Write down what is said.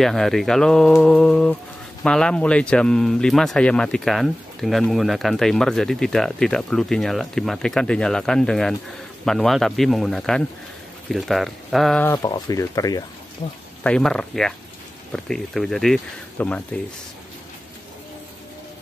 Siang hari. Kalau malam mulai jam 5 saya matikan dengan menggunakan timer, jadi tidak perlu dimatikan, dinyalakan dengan manual, tapi menggunakan filter. Apa filter ya? Oh, timer ya, seperti itu. Jadi otomatis.